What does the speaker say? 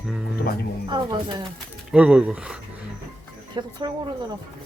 그것도 많이 먹는 거 아, 맞아요. 어이구 어이구. 계속 털 고르느라.